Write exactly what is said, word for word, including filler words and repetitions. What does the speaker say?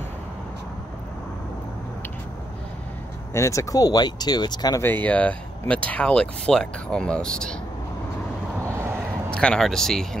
And it's a cool white too. It's kind of a uh, metallic fleck almost. It's kind of hard to see in